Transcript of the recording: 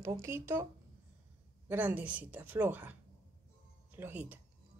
Un poquito grandecita, floja, flojita.